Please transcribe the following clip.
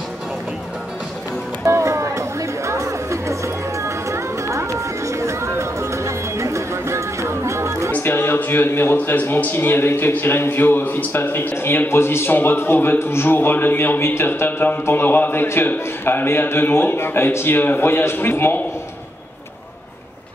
Extérieur du numéro 13, Montigny avec Kiren Vio Fitzpatrick. Quatrième position, on retrouve toujours le numéro 8, Tintin Pandora avec Léa Denois qui voyage plus mouvement.